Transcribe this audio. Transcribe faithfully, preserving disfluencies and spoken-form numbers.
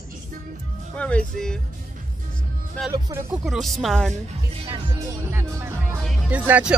Where is he? May I look for the kukurus man. It's not your own, that man right there. It's not your